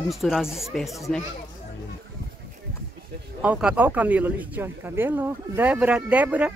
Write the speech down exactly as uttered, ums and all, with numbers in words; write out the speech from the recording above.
Misturar as espécies, né? Olha o, o camelo ali, ó. Camelo. Débora, Débora.